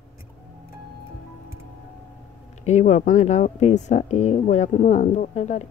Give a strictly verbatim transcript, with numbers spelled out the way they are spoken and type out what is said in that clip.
Y voy a poner la pinza y voy acomodando el arito.